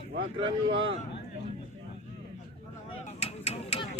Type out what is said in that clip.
Wan, Krami, wan.